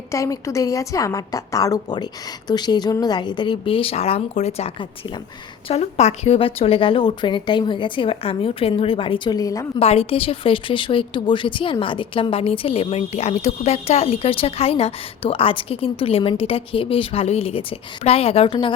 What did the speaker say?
Time একটু দেরি আছে, আমারটা তারও পরে, তো সেই জন্য দাঁড়িয়ে দাঁড়িয়ে বেশ আরাম করে চা খাচ্ছিলাম। চলো, পাখিও এবার চলে গেল, ও ট্রেনের টাইম হয়ে গেছে। এবার আমিও ট্রেন ধরে বাড়ি চলে এলাম। বাড়িতে এসে ফ্রেশ ফ্রেশ হয়ে একটু বসেছি, আর মা দেখলাম বানিয়েছে লেমন টি। আমি তো খুব একটা লিকার চা খাই না, তো আজকে কিন্তু লেমন টিটা খেয়ে বেশ ভালোই লেগেছে। প্রায় 11টা নাগাদ।